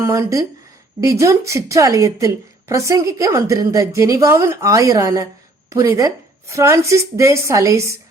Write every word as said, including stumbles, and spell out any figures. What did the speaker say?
ஆண்டு டிஜோன் சிற்றாலயத்தில் பிரசங்கிக்க வந்திருந்த ஜெனிவாவின் ஆயரான புனிதர் பிரான்சிஸ் தே சலேஸ்.